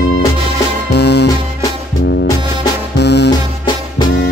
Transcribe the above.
(no speech)